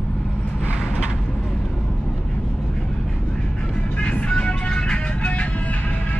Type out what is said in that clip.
(no speech)